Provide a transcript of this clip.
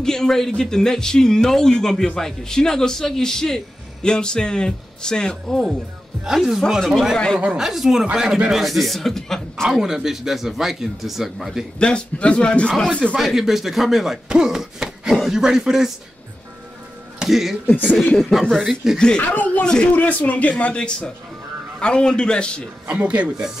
Getting ready to get the next, she know you going to be a Viking. She not going to suck your shit. You know what I'm saying? Saying, oh, I just want a Viking. Hold on, hold on. I just want a Viking bitch to suck my dick. I want a bitch that's a Viking to suck my dick. That's what I just I want the Viking bitch to come in like, huh, you ready for this? Yeah. See, I'm ready. Yeah. I don't want to do this when I'm getting my dick sucked. I don't want to do that shit. I'm okay with that.